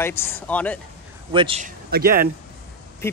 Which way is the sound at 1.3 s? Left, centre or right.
Centre.